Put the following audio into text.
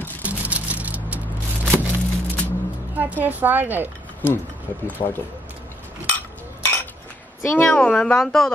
Happy Friday。嗯，Happy Friday。今天我们帮豆豆。